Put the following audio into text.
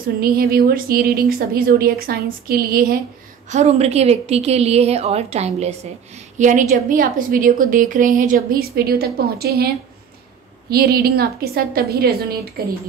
सुननी है व्यूअर्स। ये रीडिंग सभी ज़ोडिएक साइंस के लिए है, हर उम्र के व्यक्ति के लिए है और टाइमलेस है। यानी जब भी आप इस वीडियो को देख रहे हैं, जब भी इस वीडियो तक पहुँचे हैं, ये रीडिंग आपके साथ तभी रेजोनेट करेगी।